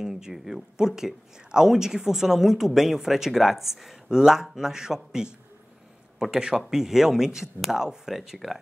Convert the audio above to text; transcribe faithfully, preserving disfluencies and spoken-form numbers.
Viu? Por quê? Aonde que funciona muito bem o frete grátis? Lá na Shopee. Porque a Shopee realmente dá o frete grátis.